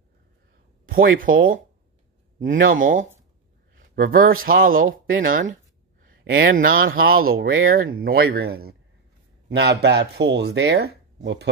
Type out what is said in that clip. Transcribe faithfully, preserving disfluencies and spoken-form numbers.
Poipole, Numel, Reverse Holo Finneon, and non-holo rare Noivern. Not bad pulls there. We'll put